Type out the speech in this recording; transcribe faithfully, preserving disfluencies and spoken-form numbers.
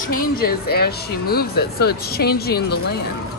Changes as she moves it, so it's changing the land.